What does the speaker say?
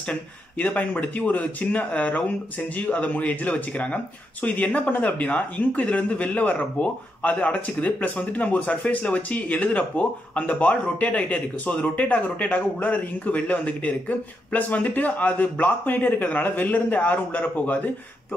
இதை பயன்படுத்தி ஒரு சின்ன ரவுண்ட் செஞ்சு அதை எஜ்ஜில் வச்சுக்கிறாங்க. ஸோ இது என்ன பண்ணுது அப்படின்னா, இங்கு இதுல இருந்து வெளில வர்றப்போ அது அடைச்சிக்குது. ப்ளஸ் வந்துட்டு நம்ம ஒரு சர்ஃபேஸ்ல வச்சு எழுதுறப்போ அந்த பால் ரொட்டேட் ஆகிட்டே இருக்கு. ஸோ அது ரொட்டேட் ஆக ரொட்டேட் ஆக உள்ளார இங்கு வெளில வந்துகிட்டே இருக்கு. ப்ளஸ் வந்துட்டு அது பிளாக் பண்ணிட்டே இருக்கிறதுனால வெளில இருந்து யாரும் உள்ளார போகாது.